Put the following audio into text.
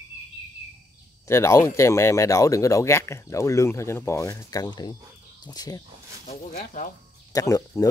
Cho đổ cho mẹ đổ đừng có đổ gác, đổ lương thôi cho nó bò ra cân thử chính xác. Đâu có gác đâu. Chắc nửa.